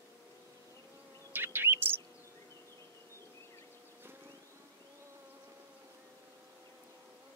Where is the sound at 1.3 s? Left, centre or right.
Right.